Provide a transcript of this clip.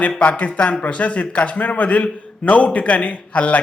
पाकिस्तान प्रशासित काश्मीरमधील 9 ठिकाणी हल्ला.